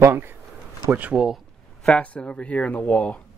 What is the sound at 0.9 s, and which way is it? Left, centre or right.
Speech, right.